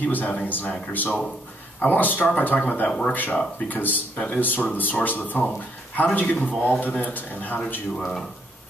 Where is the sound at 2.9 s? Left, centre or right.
Centre.